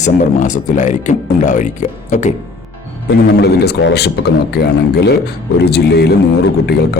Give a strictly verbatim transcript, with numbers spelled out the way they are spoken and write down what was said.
December മാസത്തിലായിരിക്കും ഉണ്ടായിരിക്കുക. Okay, പിന്നെ നമ്മളിതിന്റെ സ്കോളർഷിപ്പൊക്കെ നോക്കുകയാണെങ്കിൽ ഒരു ജില്ലയിൽ നൂറ് കുട്ടികൾക്ക്.